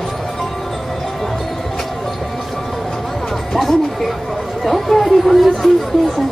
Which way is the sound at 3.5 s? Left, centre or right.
Centre.